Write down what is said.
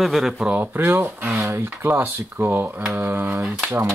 Vero e proprio, il classico diciamo.